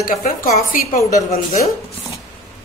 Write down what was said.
அதுக்கப்புறம் coffee powder வந்து.